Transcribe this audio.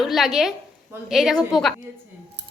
লাগে। এই দেখো পোকা।